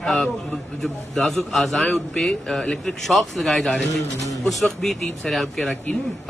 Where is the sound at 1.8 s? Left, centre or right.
Left.